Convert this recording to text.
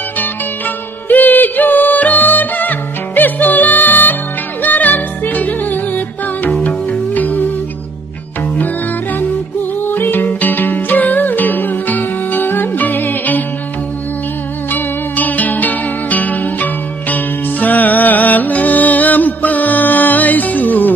Di juruna disulam ngaran singgetan, ngaran kuring jeung manehna. Salempai.